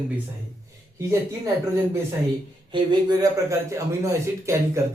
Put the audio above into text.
Base आहे. ही ज्या तीन नायट्रोजन बेस आहे, हे वेगवेगळ्या प्रकारचे amino acid carry करतात.